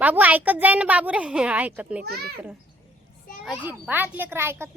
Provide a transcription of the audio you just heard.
बाबू ऐकत जाय ना बाबू रे. ऐकत नाही ते लेकरं, अजिबात लेकरं ऐकत.